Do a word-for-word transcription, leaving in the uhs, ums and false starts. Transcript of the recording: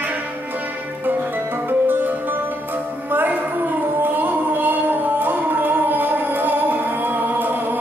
Μα.